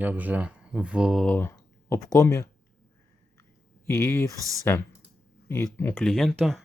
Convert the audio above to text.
Я вже в обкомі. І все. І у клієнта.